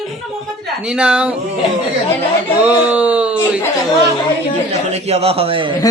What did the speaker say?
নিয়ে নাও। ওই তো। গিফটটা খুলে কি অবাক হবে।